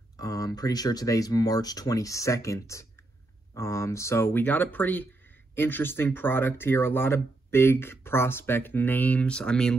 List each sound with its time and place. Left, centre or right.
0.2 s speech: centre